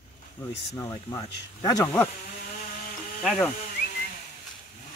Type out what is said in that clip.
Really smell like much. Dajong, look! Dajong!